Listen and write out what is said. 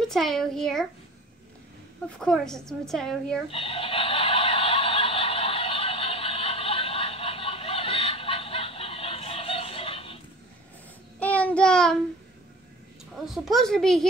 Mateo here. Of course, it's Mateo here. And, I was supposed to be here.